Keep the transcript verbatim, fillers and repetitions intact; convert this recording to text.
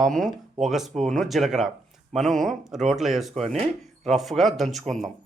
ఒక స్పూను జీలకర్ర మనం రోట్లో వేసుకొని రఫ్గా దంచుకుందాం.